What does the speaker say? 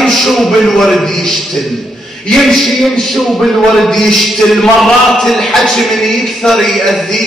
يمشي وبالورد يشتل، يمشي يمشي وبالورد يشتل. مرات الحكي من يكثر يأذيك.